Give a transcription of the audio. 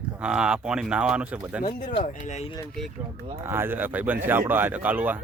હા, આ પાણી નાવાનું છે બધાને. આ ભાઈબંધ છે આપણો, આ કાલુઆ.